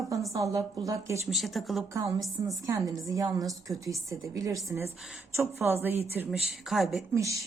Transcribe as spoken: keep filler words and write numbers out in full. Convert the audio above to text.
Kafanız allak bullak, geçmişe takılıp kalmışsınız. Kendinizi yalnız, kötü hissedebilirsiniz. Çok fazla yitirmiş, kaybetmiş.